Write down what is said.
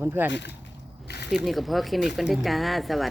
เพื่อนๆ คลิปนี้ก็พอแค่นี้ก่อนเด้อจ้า สวัส